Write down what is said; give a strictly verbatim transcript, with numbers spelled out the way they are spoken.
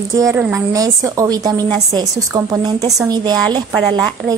Hierro, el magnesio o vitamina C. Sus componentes son ideales para la